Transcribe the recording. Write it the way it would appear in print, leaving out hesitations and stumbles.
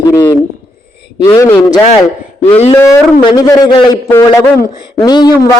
ஏனென்றால் எல்லோரும் மனிதர்களைப் போலவும் நீயும்.